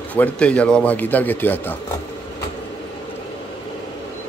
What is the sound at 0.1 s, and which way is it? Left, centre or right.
Speech, centre.